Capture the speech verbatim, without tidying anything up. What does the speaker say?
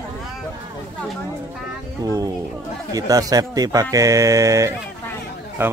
Uh, kita safety pakai.